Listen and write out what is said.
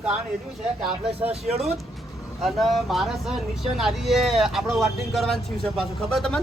કારણ એવું છે કે આપણે સર શેડું અને મારે સર નિશાન આજે આપણે વોટિંગ કરવાનું થયું છે પાછું, ખબર તમને?